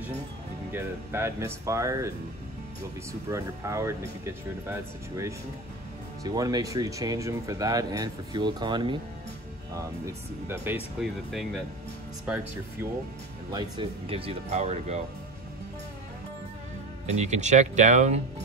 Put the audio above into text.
You can get a bad misfire and you'll be super underpowered and it could get you in a bad situation. So you want to make sure you change them for that and for fuel economy. It's basically the thing that sparks your fuel and lights it and gives you the power to go. And you can check down.